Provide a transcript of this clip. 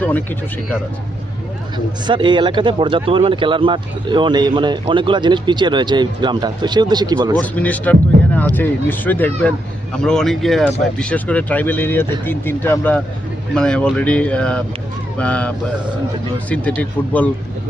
অনেক কিছু শেখার আছে। স্যার, এই এলাকাতে পর্যাপ্ত পরিমাণে খেলার মাঠও নেই, মানে অনেকগুলো জিনিস পিছিয়ে রয়েছে এই গ্রামটা, তো সেই উদ্দেশ্যে কী বলবেন? স্পোর্টস মিনিস্টার তো এখানে আছেই, নিশ্চয়ই দেখবেন। আমরা অনেকে বিশেষ করে ট্রাইবেল এরিয়াতে তিনটা আমরা মানে already synthetic football.